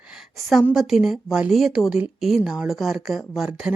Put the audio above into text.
സമ്പത്തിന് വലിയ തോതിൽ ഈ നാളുകാർക്ക് വർധന.